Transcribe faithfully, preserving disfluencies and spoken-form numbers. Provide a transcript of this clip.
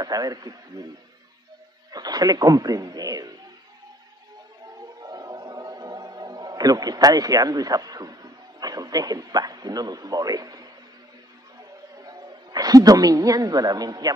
Saber qué quiere. Hay que hacerle comprender que lo que está deseando es absurdo, que nos deje en paz, que no nos moleste. Así dominando a la mente.